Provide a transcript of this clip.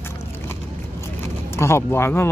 กรอบหวานอ